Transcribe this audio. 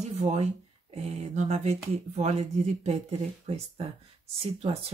Di voi non avete voglia di ripetere questa situazione.